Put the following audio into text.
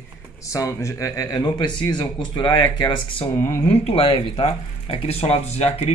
Não precisam costurar, é aquelas que são muito leves, tá? Aqueles solados de acrílico.